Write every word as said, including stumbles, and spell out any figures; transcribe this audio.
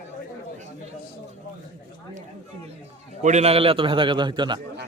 পড়ে না গেলে এত ভেদা ভেদা হইতো না।